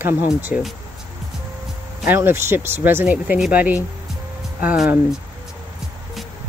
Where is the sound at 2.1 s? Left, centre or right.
Right.